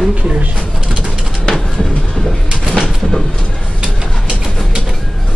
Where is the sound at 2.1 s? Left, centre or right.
Centre.